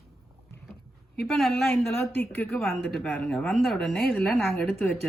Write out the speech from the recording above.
இப்போ நல்லா இந்தளவு திக்குக்கு வந்துட்டு பாருங்க. வந்த உடனே இதில் நாங்கள் எடுத்து வச்ச